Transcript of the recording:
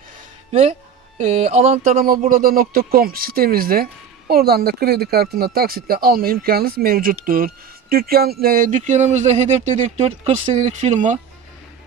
Ve alantaramaburada.com sitemizde oradan da kredi kartına taksitle alma imkanınız mevcuttur. Dükkanımızda Hedef Dedektör 40 senelik firma.